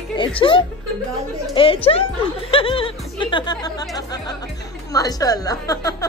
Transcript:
अच्छा अच्छा माशाअल्लाह।